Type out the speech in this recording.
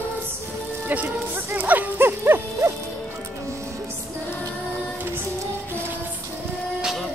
Ja się nie wychylę.